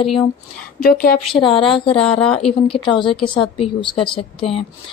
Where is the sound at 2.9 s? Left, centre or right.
Centre.